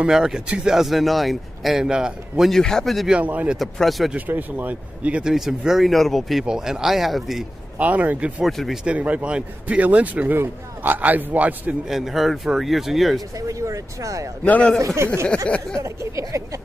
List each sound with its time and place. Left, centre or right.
0.0 s speech: centre
2.5 s speech: centre
3.1 s speech: right
3.5 s speech: centre
4.3 s speech: right
5.3 s speech: centre
7.8 s speech: right
8.5 s speech: centre
8.8 s speech: centre
11.9 s speech: centre
13.4 s speech: right
14.4 s a man's voice: centre
15.8 s speech: right